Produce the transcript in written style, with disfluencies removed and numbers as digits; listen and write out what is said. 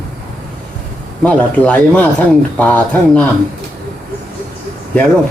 มาหลัดไหลมาทั้งป่าทั้งน้ำ เดี๋ยวลง